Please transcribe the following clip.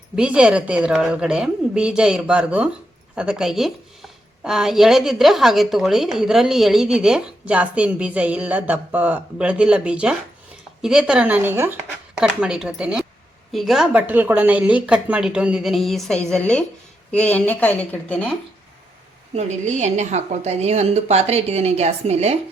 ಬೀಜ ಇರುತ್ತೆ ಇದರ ಒಳಗಡೆ, ಬೀಜ ಇರಬಾರ್ದು. ಅದಕ್ಕಾಗಿ ಎಳೆದಿದ್ದರೆ ಹಾಗೆ ತಗೊಳ್ಳಿ. ಇದರಲ್ಲಿ ಎಳೆದಿದೆ, ಜಾಸ್ತಿ ಏನು ಬೀಜ ಇಲ್ಲ, ದಪ್ಪ ಬೆಳೆದಿಲ್ಲ ಬೀಜ. ಇದೇ ಥರ ನಾನೀಗ ಕಟ್ ಮಾಡಿ ಇಟ್ಕೊತೇನೆ. ಈಗ ಬಟ್ಟಲು ಕೂಡ ನಾನು ಇಲ್ಲಿ ಕಟ್ ಮಾಡಿ ಇಟ್ಕೊಂಡಿದ್ದೇನೆ ಈ ಸೈಜಲ್ಲಿ. ಈಗ ಎಣ್ಣೆ ಕಾಯ್ಲಿಕ್ಕೆ ಇಡ್ತೇನೆ. ನೋಡಿ, ಇಲ್ಲಿ ಎಣ್ಣೆ ಹಾಕ್ಕೊಳ್ತಾ ಇದ್ದೀನಿ. ಒಂದು ಪಾತ್ರೆ ಇಟ್ಟಿದ್ದೇನೆ ಗ್ಯಾಸ್ ಮೇಲೆ.